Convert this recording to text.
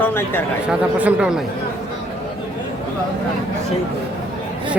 নাই তার গায়ে। সাদা পশমটাও নাই। সেই।